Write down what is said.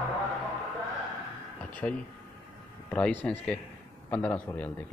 अच्छा जी, प्राइस है इसके 1500 रियाल। देख।